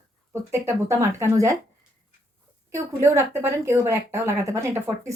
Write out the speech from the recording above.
প্রত্যেকটা বোতাম আটকানো যায়। কেউ খুলেও রাখতে পারেন, কেউ আবার একটাও লাগাতে পারেন। এটা 40।